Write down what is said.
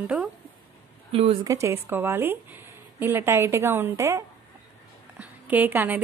లూజ్గా చేసుకోవాలి. ఇలా టైట్గా ఉంటే కేక్ అనేది.